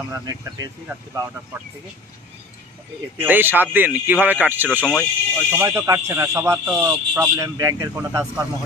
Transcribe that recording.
আমরা নেটটা পেয়েছি রাত্রি 12টার পর থেকে। এতে এই 7 দিন কিভাবে কাটছিল সময়? ওই সময় তো কাটছে না, সবার তো প্রবলেম, ব্যাংকের কোনো কাজকর্ম।